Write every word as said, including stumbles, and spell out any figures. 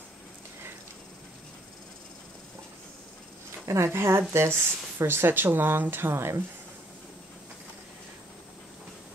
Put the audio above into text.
And I've had this for such a long time.